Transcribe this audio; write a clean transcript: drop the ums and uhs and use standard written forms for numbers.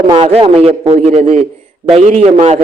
அமையப் போகிறது. தைரியமாக.